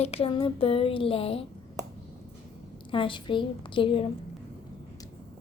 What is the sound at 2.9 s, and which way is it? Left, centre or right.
A woman's voice, left.